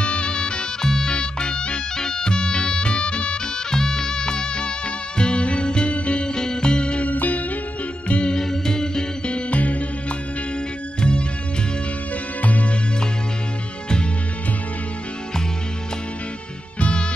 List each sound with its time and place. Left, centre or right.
0.0 s music: left
3.7 s music: centre
6.2 s music: centre
7.1 s music: left
8.1 s music: left
8.4 s music: centre
9.3 s music: left
11.0 s music: left
12.4 s music: left